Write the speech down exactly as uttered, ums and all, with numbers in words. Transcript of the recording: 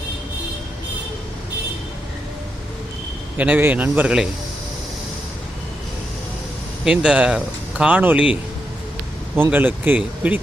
எனவே நண்பர்களே, இந்த காணொளி உங்களுக்கு பிடி.